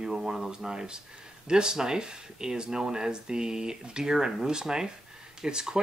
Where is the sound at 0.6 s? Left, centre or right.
Centre.